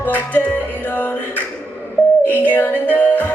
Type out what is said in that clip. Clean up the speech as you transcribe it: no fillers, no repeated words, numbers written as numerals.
어때 이런 이게 아닌데.